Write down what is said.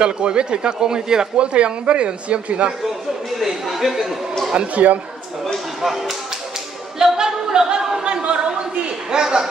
Kal kawi ve thei kha kawng hi tia kual thei ang berin an siam thin a, an thiam.